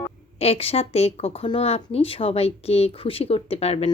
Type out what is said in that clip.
একসাথে কখনো আপনি সবাইকে খুশি করতে পারবেন।